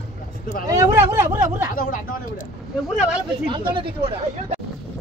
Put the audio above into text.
ஏய் உர்ரா உர்ரா உர்ரா உர்ரா. அத விடு, அந்த வாலே விடு. ஏய் உர்ரா வாழ பேசி. அந்த வாலே.